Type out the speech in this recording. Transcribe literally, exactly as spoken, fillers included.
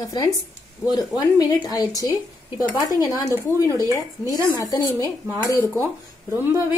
Friends, ஒரு one minute ஆயிடுச்சு. இப்போ பார்த்தீங்கன்னா அந்த பூவினுடைய நிறம் அத்தனையுமே மாறி இருக்கும். ரொம்பவே.